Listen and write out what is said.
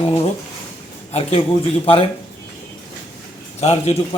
অনুরোধ। আর কেউ কেউ যদি পারেন, যার যেটুকু।